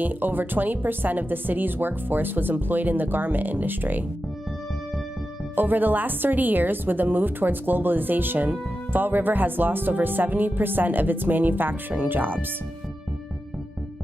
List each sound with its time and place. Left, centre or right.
0.0 s a woman's voice: right
5.6 s a woman's voice: right